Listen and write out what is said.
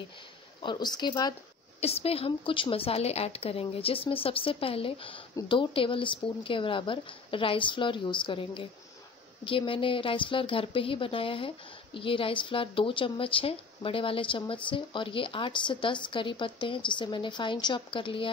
और उसके बाद इसमें हम कुछ मसाले ऐड करेंगे, जिसमें सबसे पहले 2 टेबल स्पून के बराबर rice flour use करेंगे। ये मैंने राइस फ्लोर घर पे ही बनाया है। ये राइस फ्लोर 2 चम्मच है बड़े वाले चम्मच से, और ये 8 से 10 करी पत्ते हैं जिसे मैंने फाइन चॉप कर लिया।